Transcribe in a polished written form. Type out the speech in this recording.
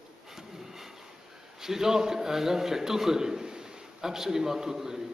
C'est donc un homme qui a tout connu, absolument tout connu.